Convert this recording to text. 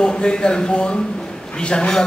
El Galpón, Villanueva.